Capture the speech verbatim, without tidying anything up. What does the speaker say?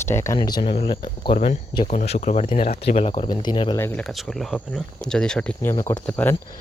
এক আনির জন্য করবেন, যে কোনো শুক্রবার দিনে রাত্রিবেলা করবেন, দিনের বেলা এগুলো কাজ করলে হবে না। যদি সঠিক নিয়মে করতে পারেন।